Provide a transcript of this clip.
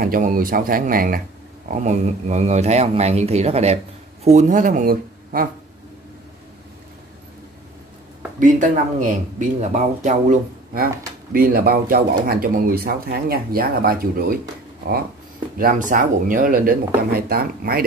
Cho mọi người 6 tháng màn nè. Đó, mọi người thấy không, màn hiển thị rất là đẹp, full hết đó mọi người ha. Pin tới 5.000, pin là bao châu luôn ha, pin là bao châu, bảo hành cho mọi người 6 tháng nha, giá là 3,5 triệu. Đó, RAM 6, bộ nhớ lên đến 128, máy.